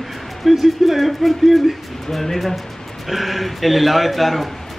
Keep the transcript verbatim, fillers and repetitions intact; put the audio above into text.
Pensé que la había partido. ¿Cuál era? El helado de taro.